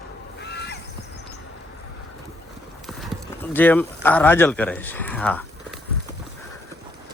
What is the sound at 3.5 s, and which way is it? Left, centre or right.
Speech, centre.